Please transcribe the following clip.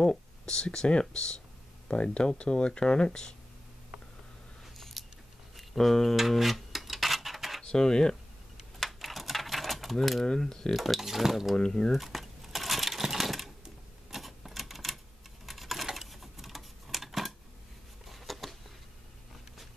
Volt, 6 amps by Delta Electronics. So yeah. Then, see if I can grab one here.